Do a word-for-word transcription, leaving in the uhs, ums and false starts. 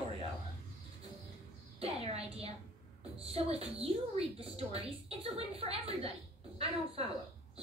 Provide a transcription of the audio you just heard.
Story hour. Better idea. So if you read the stories, it's a win for everybody. I don't follow.